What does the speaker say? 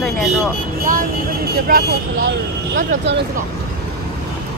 ꯗꯣꯏꯅꯦ ꯑꯗꯣ꯫ ꯂꯥꯟꯕꯗꯤ ꯖꯦꯕ꯭ꯔꯥ ꯀ꯭ꯔꯣꯁꯇ ꯂꯥꯜꯂꯨꯔꯣ ꯅꯠꯇ꯭ꯔ ꯆꯠꯂꯁꯤꯔꯣ?